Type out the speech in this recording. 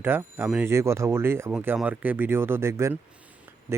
এটা আমি নিজেই কথা বলি এবং কি আমাকে ভিডিও তো দেখবেন।